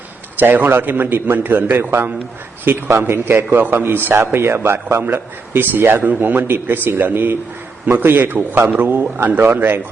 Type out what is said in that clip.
ใจของเราที่มันดิบมันเถื่อนด้วยความคิดความเห็นแก่ตัวความอิจฉาพยาบาทความริษยาหึงหวงมันดิบด้วยสิ่งเหล่านี้ มันก็จะถูกความรู้อันร้อนแรง